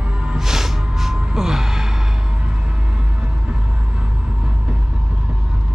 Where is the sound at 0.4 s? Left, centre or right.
Centre.